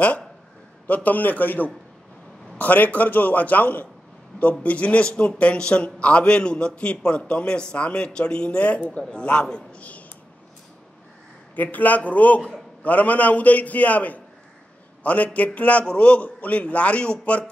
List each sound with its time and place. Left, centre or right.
0.8 s a man's voice: left
11.5 s a man's voice: left